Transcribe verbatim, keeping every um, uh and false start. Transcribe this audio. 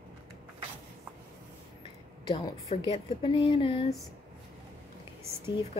Don't forget the bananas. Okay, Steve got